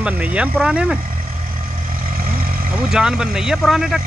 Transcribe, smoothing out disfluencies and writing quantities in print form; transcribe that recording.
बन रही है हम पुराने में, अब वो जान बन रही है पुराने ट्रैक्टर।